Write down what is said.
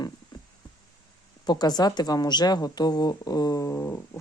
показати вам уже готову.